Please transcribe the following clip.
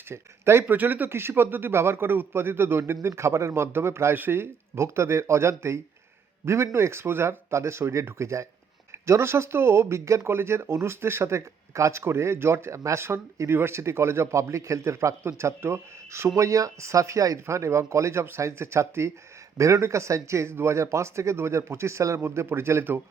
তাই প্রচলিত কৃষি পদ্ধতি ব্যবহার করে উৎপাদিত দৈনন্দিন খাবারের মাধ্যমে প্রায়শই ভোক্তাদের অজান্তেই বিভিন্ন এক্সপোজার তাদের শরীরে ঢুকে যায়। জনস্বাস্থ্য ও বিজ্ঞান কলেজের অনুষদের সাথে কাজ করে George Mason University College of Public হেলথের প্রাক্তন ছাত্র সুমাইয়া সাফিয়া ইরফান এবং কলেজ অব সায়েন্সের ছাত্রী ভেরোনিকা স্যানচেজ 2005 থেকে 2025 সালের মধ্যে পরিচালিত।